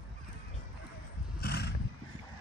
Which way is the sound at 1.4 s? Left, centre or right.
Left.